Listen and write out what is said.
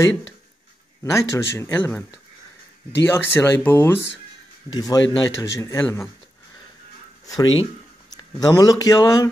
Nitrogen element. Deoxyribose, devoid nitrogen element. 3. The molecular